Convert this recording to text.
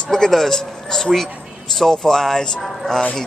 Look at those sweet, soulful eyes. He